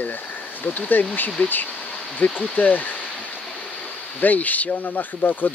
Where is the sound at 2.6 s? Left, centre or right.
Left.